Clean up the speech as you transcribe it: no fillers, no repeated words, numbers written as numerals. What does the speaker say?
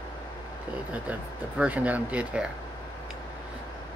The version that I did here.